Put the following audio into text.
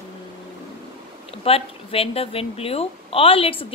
But when the wind blew, all its